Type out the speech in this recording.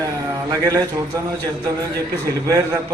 అలాగేలే చూస్తాను చేస్తాను అని చెప్పేసి వెళ్ళిపోయారు తప్ప.